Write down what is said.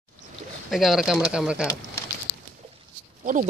Pegang, rekam, rekam, rekam. Waduh.